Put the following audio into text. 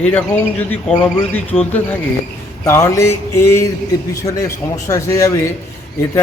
এইরকম যদি কর্মবিরতি চলতে থাকে তাহলে এর পিছনে সমস্যা এসে যাবে। এটা।